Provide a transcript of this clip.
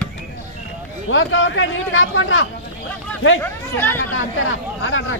Okay okay, నీట్గా ఆపుకోండి రా. అంతేరా, ఆడండి రా.